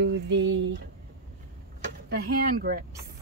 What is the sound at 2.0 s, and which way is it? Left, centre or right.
Speech, right.